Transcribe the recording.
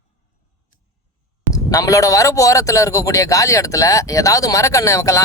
நம்மளோட வரப்பு ஓரத்தில் இருக்கக்கூடிய காலி இடத்துல ஏதாவது மரக்கண்ணை வைக்கலாம்.